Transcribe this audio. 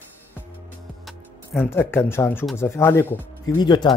نتأكد مشان نشوف إذا في ليكو في فيديو ثاني.